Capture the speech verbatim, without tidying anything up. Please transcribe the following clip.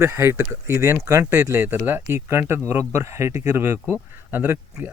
ಹೈಟ್ಗೆ ಇದೇನು ಕಂಠ ಐತ್ಲೆ ಐತ್ರಲ್ಲ, ಈ ಕಂಠದ ಬರೋಬ್ಬರ ಹೈಟ್ಗೆ ಇರಬೇಕು. ಅಂದ್ರೆ.